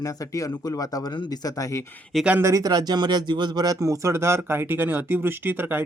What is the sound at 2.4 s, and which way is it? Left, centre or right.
Speech, right.